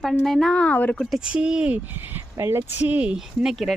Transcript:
பண்ணேன்னா ஒரு குட்டிச்சி வெள்ளச்சி இன்னைக்கு.